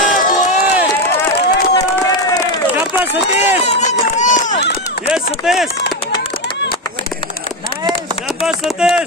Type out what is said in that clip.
शाबाश सतीश, ये सतीश, शाबाश सतीश।